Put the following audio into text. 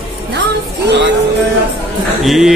И